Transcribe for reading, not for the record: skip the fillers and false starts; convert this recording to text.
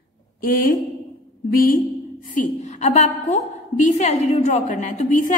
A B C। अब आपको B से एल्टीट्यूड ड्रॉ करना है, तो बी से।